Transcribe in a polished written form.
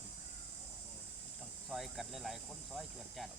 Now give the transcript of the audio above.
ต้องซอยกันหลายๆคนซอยจวดจัด